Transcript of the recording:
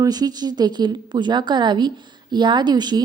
तुळशीची देखील पूजा करावी. या दिवशी.